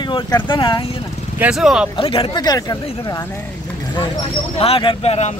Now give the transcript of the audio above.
करते ना, ये ना। कैसे हो आप? अरे घर पे क्या करते, इधर आने, इधर घर है। हाँ, घर पे आराम।